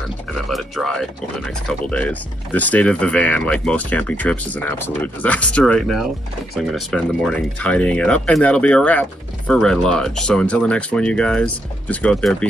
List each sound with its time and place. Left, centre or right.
0.5 s speech: centre